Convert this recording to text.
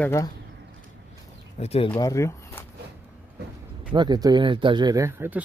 Acá. Este es el barrio. No es que estoy en el taller, ¿eh? Esto es